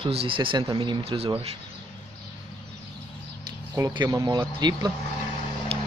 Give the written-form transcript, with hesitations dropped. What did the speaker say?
260 milímetros, eu acho. Coloquei uma mola tripla.